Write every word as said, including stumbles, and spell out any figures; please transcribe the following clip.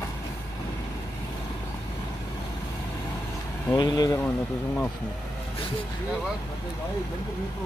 Waar is die Leatherman? Dat is hom af nie. Ja, wat? Daai linker.